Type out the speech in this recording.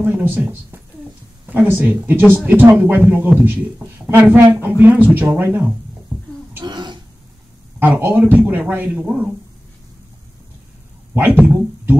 Make no sense. Like I said, it taught me white people don't go through shit. Matter of fact, I'm gonna be honest with y'all right now. Out of all the people that riot in the world, white people do